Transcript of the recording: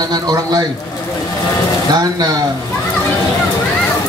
Orang lain. Dan.